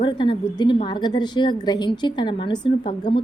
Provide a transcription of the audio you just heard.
తన బుద్ధిని మార్గదర్శిగా గ్రహించి తన మనసును పగ్గము.